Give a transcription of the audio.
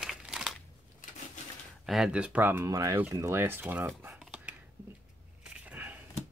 I had this problem when I opened the last one up.